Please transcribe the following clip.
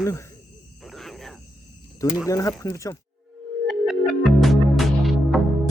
Tuni glan hap khun chom.